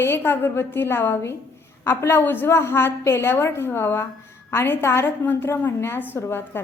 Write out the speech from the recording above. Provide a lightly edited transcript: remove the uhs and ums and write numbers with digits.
एक अगरबत्ती लावावी. आपला उजवा हात पेल्यावर ठेवावा आणि तारक मंत्र म्हणण्यास सुरुवात करावी.